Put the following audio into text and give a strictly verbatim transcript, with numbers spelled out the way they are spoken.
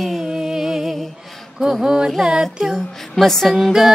को होला त्यो मसँग।